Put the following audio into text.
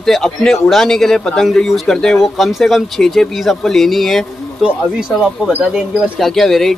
अपने उड़ाने के लिए पतंग जो यूज़ करते हैं वो कम से कम 6-6 पीस आपको लेनी है। तो अभी सब आपको बता दें इनके पास क्या क्या वेराइटी।